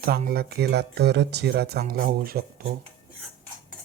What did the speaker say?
चांगला केला तरच शिरा चांगला होऊ शकतो.